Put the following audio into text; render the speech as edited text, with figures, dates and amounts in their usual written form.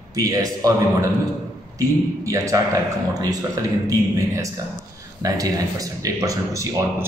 PS और भी model में 3 या 4 टाइप का मोटर यूज़ करता है, लेकिन 3 मेन है इसका 99%, 1% कुछ और कुछ।